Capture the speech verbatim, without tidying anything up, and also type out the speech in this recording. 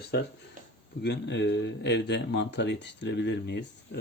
Arkadaşlar, bugün e, evde mantar yetiştirebilir miyiz?